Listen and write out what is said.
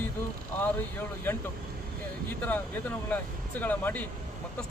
5, 6, 7, 8 ಈ ಥರ ವೇತನಗಳ ಹೆಚ್ಚುಗಳ ಮಾಡಿ ಮತ್ತಷ್ಟು.